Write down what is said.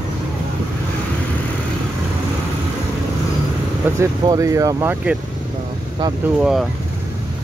That's it for the market. Time to